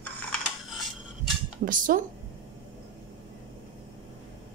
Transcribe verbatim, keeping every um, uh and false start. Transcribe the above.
بصوا.